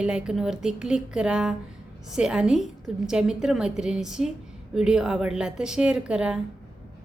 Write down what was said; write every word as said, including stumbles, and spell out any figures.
आयकनवरती click करा से आणि तुमच्या मित्रमैत्रिणीशी व्हिडिओ आवडला तर शेअर करा.